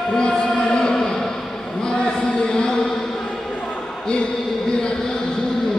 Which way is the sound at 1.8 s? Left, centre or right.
Left.